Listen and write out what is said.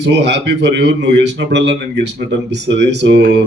So happy for you. నువ్వు గెలిచినప్పుడల్లా నేను గెలిచినట్టు అనిపిస్తుంది. సో.